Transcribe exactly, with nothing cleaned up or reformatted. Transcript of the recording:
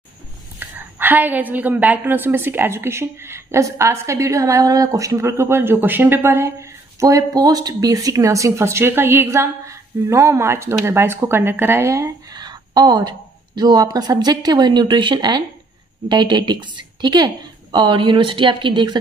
Hi guys, welcome back to Nursing Basic Education. Guys, आज का video हमारा होने वाला क्वेश्चन पेपर के ऊपर। जो क्वेश्चन पेपर है वो है post basic nursing first year का। ये एग्जाम नौ मार्च दो हज़ार बाईस को कंडक्ट कराया गया है और जो आपका सब्जेक्ट है वह है nutrition and dietetics, ठीक है। और यूनिवर्सिटी आपकी देख सकते।